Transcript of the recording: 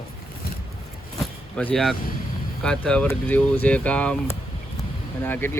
પછી આ કાથા વર્ક જેવું છે કામ. અને આ કેટલી.